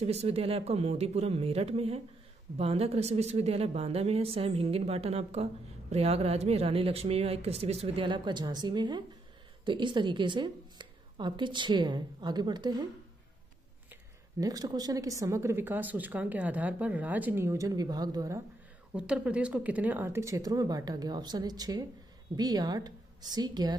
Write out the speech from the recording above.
विश्वविद्यालय आपका मोदीपुरम मेरठ में है। बांदा कृषि विश्वविद्यालय बांदा में है। सैम हिंगिनबाटन आपका प्रयागराज में। रानी लक्ष्मीबाई कृषि विश्वविद्यालय आपका झांसी में है। तो इस तरीके से आपके 6 हैं। आगे बढ़ते हैं। नेक्स्ट क्वेश्चन है कि समग्र विकास सूचकांक के आधार पर राज्य नियोजन विभाग द्वारा उत्तर प्रदेश को कितने आर्थिक क्षेत्रों में बांटा गया? ऑप्शन है 6, बी 8, सी 11।